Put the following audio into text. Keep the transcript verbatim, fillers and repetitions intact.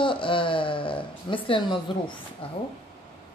آه مثل المظروف اهو.